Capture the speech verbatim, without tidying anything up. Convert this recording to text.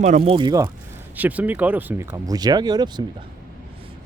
원 모으기가 쉽습니까? 어렵습니까? 무지하게 어렵습니다.